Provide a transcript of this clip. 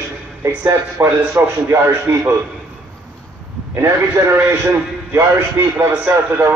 Except by the destruction of the Irish people. In every generation, the Irish people have asserted their